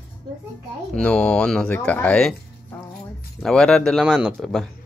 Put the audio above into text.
No se cae. No, no se cae. La voy a agarrar de la mano, pues va.